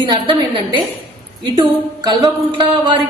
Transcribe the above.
దీని అర్థం ఏంటంటే ఇటు కల్వకుంట్ల వారి